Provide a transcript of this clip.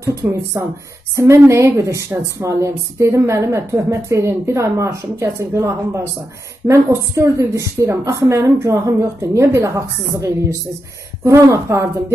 Tutmayıbsan. Mən nəyə görə işdən çıxmalıyam? Dedim, müəllimə, töhmət verin, bir ay maaşımı kəsin, günahım varsa. Mən 34 ildir işləyirəm. Axı mənim günahım yoxdur. Niyə belə haqsızlıq eləyirsiniz? Quran apardım.